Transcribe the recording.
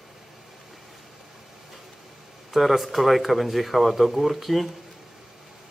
Teraz kolejka będzie jechała do górki.